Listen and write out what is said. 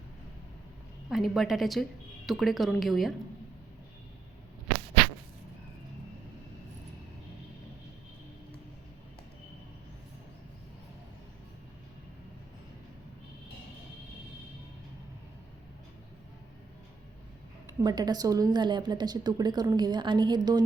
आणि बटाट्याचे तुकडे करून घेऊया. बटाटा सोलून झाला आहे आपला, त्याचे तुकडे करून घेऊया. आणि हे दोन.